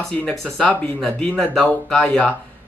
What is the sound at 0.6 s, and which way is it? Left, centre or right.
Speech, left.